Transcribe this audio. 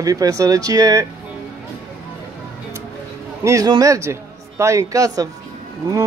Vii pe sărăcie, nici nu merge. Stai în casă, nu.